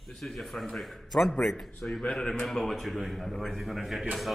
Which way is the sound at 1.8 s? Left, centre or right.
Left.